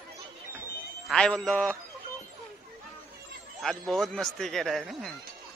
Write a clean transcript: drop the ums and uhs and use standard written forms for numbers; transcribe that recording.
हाय बोल दो। आज बहुत मस्ती कर रहे हैं ना।